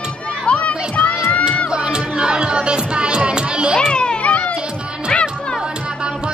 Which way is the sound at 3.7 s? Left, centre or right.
Left.